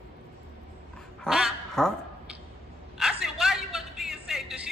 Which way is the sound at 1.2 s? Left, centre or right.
Centre.